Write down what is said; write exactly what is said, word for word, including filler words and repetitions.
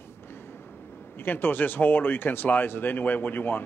You can toast this whole or you can slice it any way what you want.